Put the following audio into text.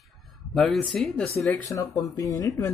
Now we will see the selection of pumping unit when